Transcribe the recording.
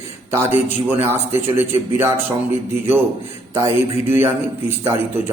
তাদের জীবনে আসতে চলেছে বিরাট সমৃদ্ধি যোগ। তাই এই ভিডিওয় আমি বিস্তারিত।